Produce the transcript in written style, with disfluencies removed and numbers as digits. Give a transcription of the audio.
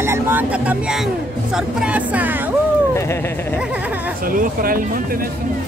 El Monte también, sorpresa. Saludos para El Monte, Nelson.